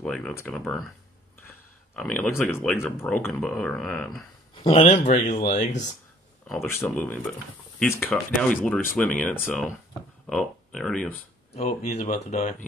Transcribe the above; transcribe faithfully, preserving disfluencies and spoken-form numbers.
Leg that's gonna burn. I mean, it looks like his legs are broken, but other than that. I didn't break his legs. Oh, they're still moving, but he's cut. Now he's literally swimming in it, so. Oh, there it is. Oh, he's about to die.